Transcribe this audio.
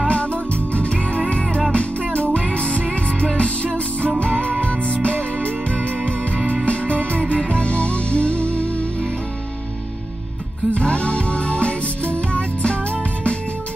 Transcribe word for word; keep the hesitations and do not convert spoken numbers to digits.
Rather give it up than waste these precious moments with you. Oh, baby, that won't do. 'Cause I don't wanna waste a lifetime.